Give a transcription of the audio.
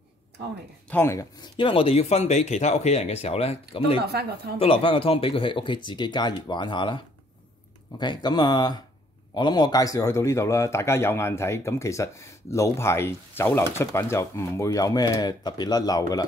湯嚟嘅，湯嚟嘅，因為我哋要分俾其他屋企人嘅時候咧，咁你都留翻個湯。都留翻個湯俾佢喺屋企自己加熱玩下啦。OK，咁啊，我諗我介紹去到呢度啦，大家有眼睇。咁其實老牌酒樓出品就唔會有咩特別甩漏噶啦。